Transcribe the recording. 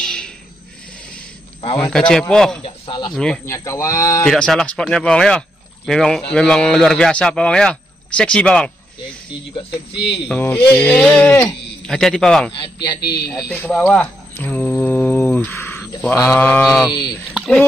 Pawang Kecepoh. Tidak salah spotnya kawan. Tidak salah spotnya Pawang ya. Memang luar biasa Pawang ya. Seksi Pawang. Seksi juga seksi. Oke. Hati-hati Pawang. Hati-hati. Hati ke bawah. Wow.